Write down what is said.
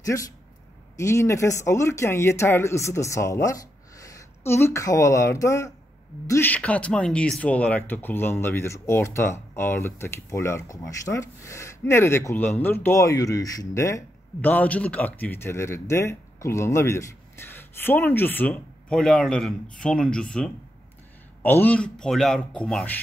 İyi nefes alırken yeterli ısı da sağlar. Ilık havalarda dış katman giysi olarak da kullanılabilir orta ağırlıktaki polar kumaşlar. Nerede kullanılır? Doğa yürüyüşünde, dağcılık aktivitelerinde kullanılabilir. Sonuncusu, polarların sonuncusu ağır polar kumaş.